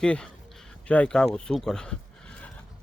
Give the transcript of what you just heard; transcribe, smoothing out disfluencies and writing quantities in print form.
Чай, каву, цукор.